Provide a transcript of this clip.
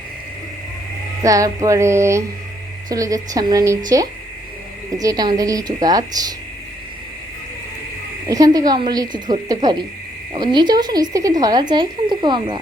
তারপরে চলে যাচ্ছি আমরা নিচে, যেটা আমাদের লিচু গাছ। এখান থেকেও আমরা লিচু ধরতে পারি। লিচু অবশ্য নিচ থেকে ধরা যায়, এখান থেকেও আমরা।